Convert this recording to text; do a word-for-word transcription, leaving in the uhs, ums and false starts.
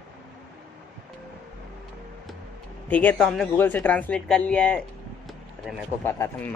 ठीक है, तो हमने गूगल से ट्रांसलेट कर लिया है। अरे मेरे को पता था।